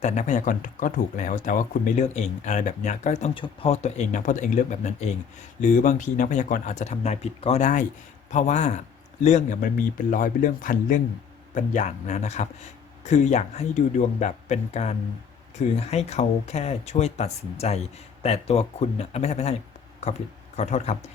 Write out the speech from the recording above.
แต่นักพยากรณ์ก็ถูกแล้ว แต่ว่าคุณไม่เลือกเองอะไรแบบนี้ก็ต้องโทษตัวเองนะเพราะตัวเองเลือกแบบนั้นเอง หรือบางทีนักพยากรณ์อาจจะทำนายผิดก็ได้ เพราะว่าเรื่องเนี่ยมันมีเป็นร้อยเป็นเรื่องพันเรื่องเป็นอย่างนะครับ คืออยากให้ดูดวงแบบเป็นการคือให้เขาแค่ช่วยตัดสินใจ แต่ตัวคุณนะไม่ใช่ไม่ใช่ขอผิดขอโทษครับ